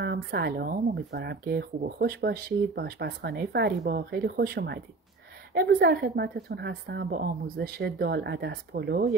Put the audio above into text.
سلام، امیدوارم که خوب و خوش باشید. با آشپزخانه فریبا خیلی خوش اومدید. امروز در خدمتتون هستم با آموزش دال عدس پلو.